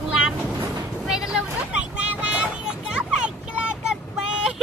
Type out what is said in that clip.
Làm. Mày là luôn rất sạch ba ba, bây giờ có phải là cần bè.